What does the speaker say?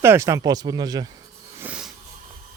Też tam pod spód, no że.